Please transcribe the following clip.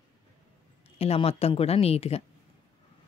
ఇలా మొత్తం కూడా నీట్గా.